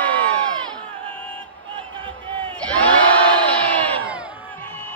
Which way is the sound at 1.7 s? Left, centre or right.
Right.